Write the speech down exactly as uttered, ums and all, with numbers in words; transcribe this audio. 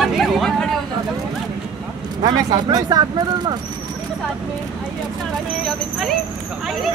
Ma'am एक साथ में, साथ में दो ना, एक साथ में आइए, अरे आइए।